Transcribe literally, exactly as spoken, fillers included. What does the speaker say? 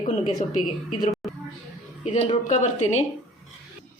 ನುಗ್ಗೆ ಸೊಪ್ಪಿಗೆ. ಇದ್ರ ಇದನ್ನು ರುಬ್ಕೊ ಬರ್ತೀನಿ.